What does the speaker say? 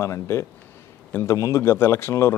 అంటే ఇంతకుముందు గత ఎలక్షన్లో.